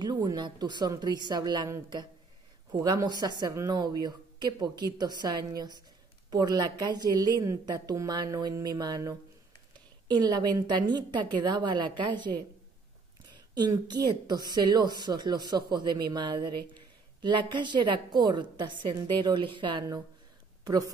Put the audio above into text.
Luna, tu sonrisa blanca. Jugamos a ser novios, qué poquitos años, por la calle lenta tu mano en mi mano. En la ventanita que daba a la calle, inquietos, celosos los ojos de mi madre. La calle era corta, sendero lejano.